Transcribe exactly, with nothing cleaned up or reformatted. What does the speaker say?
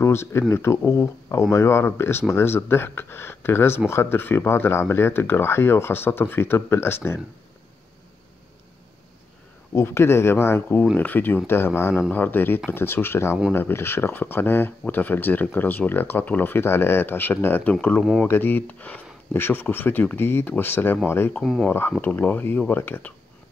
إن تو أو أو ما يعرف باسم غاز الضحك كغاز مخدر في بعض العمليات الجراحية وخاصة في طب الأسنان. وبكده يا جماعة يكون الفيديو انتهى معانا النهاردة. يا ريت ما تنسوش تدعمونا بالاشتراك في القناة وتفعيل زر الجرس واللايكات ولو في تعليقات عشان نقدم كل ما هو جديد. نشوفكم في فيديو جديد، والسلام عليكم ورحمة الله وبركاته.